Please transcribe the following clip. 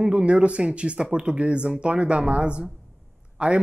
O neurocientista português António Damásio, a